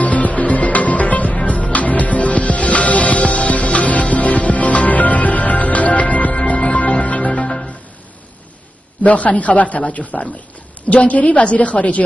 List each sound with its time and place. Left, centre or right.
0.0 s music: left
7.2 s music: centre
9.0 s a man's voice: left